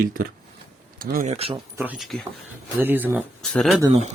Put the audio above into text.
Фільтр. Ну, якщо трошечки заліземо всередину.